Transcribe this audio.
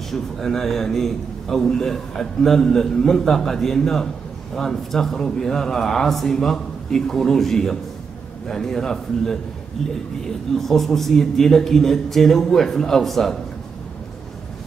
شوف أنا يعني أو عندنا المنطقة ديالنا راه نفتخروا بها، راه عاصمة ايكولوجيه، يعني راه في الخصوصية ديالها كاين التنوع في الاوساط.